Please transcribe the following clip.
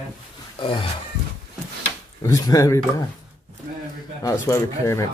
Who's Mary Beth? Mary Beth. That's where we came in.